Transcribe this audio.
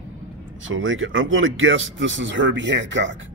So Lincoln, I'm going to guess this is Herbie Hancock.